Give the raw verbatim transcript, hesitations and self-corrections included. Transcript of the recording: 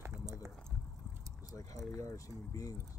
My mother. It's like how we are as human beings.